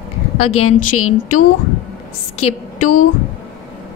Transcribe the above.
Again chain 2, skip 2,